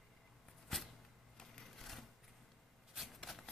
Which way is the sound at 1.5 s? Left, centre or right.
Centre.